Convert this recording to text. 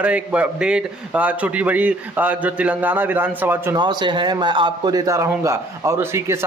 एक अपडेट छोटी बड़ी जो तेलंगाना विधानसभा चुनाव से है मैं आपको देता रहूंगा। और उसी के साथ।